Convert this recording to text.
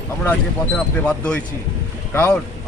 আমরা আজকে পথে নামতে বাধ্য হয়েছি। কারণ